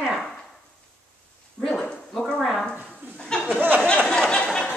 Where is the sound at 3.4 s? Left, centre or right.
Right.